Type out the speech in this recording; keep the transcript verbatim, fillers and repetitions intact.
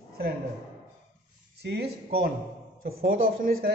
Cylinder. C is cone. So fourth option is correct.